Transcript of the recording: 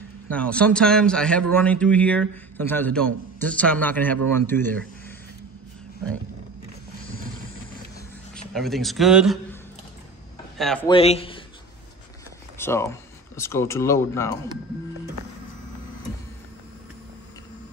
Now, sometimes I have it running through here, sometimes I don't. This time I'm not gonna have it run through there. All right. So everything's good. Halfway. So let's go to load now.